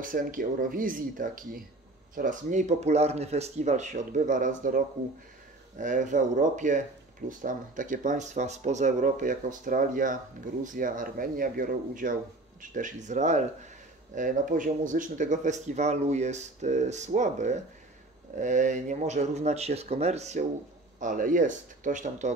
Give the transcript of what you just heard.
Piosenki Eurowizji, taki coraz mniej popularny festiwal się odbywa raz do roku w Europie, plus tam takie państwa spoza Europy jak Australia, Gruzja, Armenia biorą udział, czy też Izrael. Na poziom muzyczny tego festiwalu jest słaby, nie może równać się z komercją, ale jest. Ktoś tam to